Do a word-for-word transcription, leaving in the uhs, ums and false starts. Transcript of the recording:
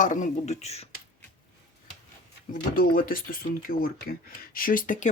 Гарно будуть вибудовувати стосунки орки. Щось таке.